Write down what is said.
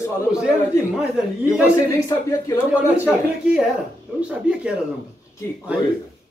Usei ela demais ali. E você nem sabia que lâmpada tinha. Eu nem sabia que era. Eu não sabia que era lâmpada. Que coisa. Aí,